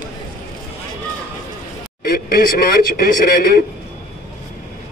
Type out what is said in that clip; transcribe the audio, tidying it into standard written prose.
एक पीस मार्च, piece rally.